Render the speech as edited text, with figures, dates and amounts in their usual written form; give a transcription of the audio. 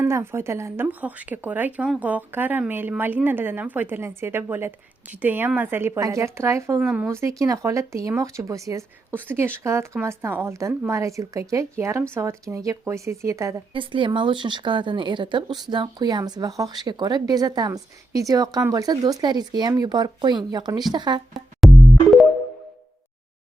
Bundan foydalandim. Xohishga ko'ra yong'oq, karamel, malinalardan ham foydalansanglar bo'ladi. Judayam mazali bo'ladi. Agar trayflni muzdekkina holatda yemoqchi bo'lsangiz, ustiga shokolad qilmasdan oldin морозилка ga yarim soatginaga qo'ysangiz yetadi. Nestle молочный shokoladini eritib, ustidan quyamiz va xohishga ko'ra bezatamiz. Video yoqqan bo'lsa, do'stlaringizga ham yuborib qo'ying. Yoqimli ishtaha.